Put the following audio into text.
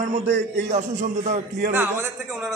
মধ্যে এই আসন সমঝোতা ক্লিয়ার হয়ে আমাদের থেকে ওনারা।